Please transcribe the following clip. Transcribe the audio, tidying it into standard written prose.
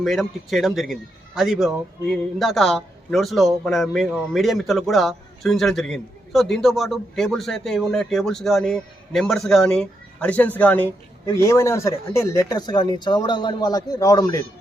Madam tick చేయడం జరిగింది. అది ఇందాక నోట్స్లో మన మీడియా మిత్రులకు కూడా చూపించడం జరిగింది. సో దీంతోపాటు టేబుల్స్ అయితే ఏమి ఉన్నాయి, టేబుల్స్ కానీ, నెంబర్స్ కానీ, అడిషన్స్ కానీ, ఇవి ఏమైనా సరే, అంటే లెటర్స్ కానీ చదవడం కానీ వాళ్ళకి రావడం లేదు.